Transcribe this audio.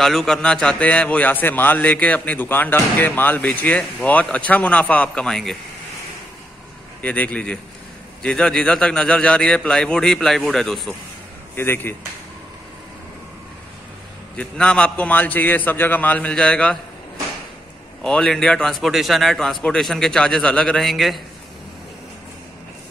चालू करना चाहते हैं वो यहाँ से माल लेके अपनी दुकान डाल के माल बेचिए, बहुत अच्छा मुनाफा आप कमाएंगे। ये देख लीजिए, जिधर जिधर तक नजर जा रही है प्लाईवुड ही प्लाईवुड है दोस्तों। ये देखिए, जितना आपको माल चाहिए सब जगह माल मिल जाएगा। All India transportation है, ट्रांसपोर्टेशन के चार्जेस अलग रहेंगे।